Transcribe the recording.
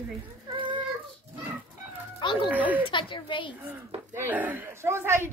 Uncle, don't touch your face. There you go. Show us how you.